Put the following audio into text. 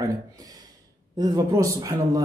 Этот вопрос, سبحان الله.